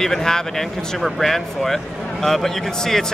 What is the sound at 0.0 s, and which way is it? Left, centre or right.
Speech, centre.